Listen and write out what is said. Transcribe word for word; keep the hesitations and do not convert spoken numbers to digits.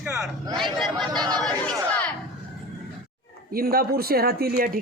इंदापूर शहरातील या ठिकाणी.